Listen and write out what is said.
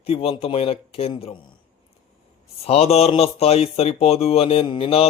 శక్తివంతమైన కేంద్రం. సాధారణ స్థాయి సరిపోదు అనే నినాదం.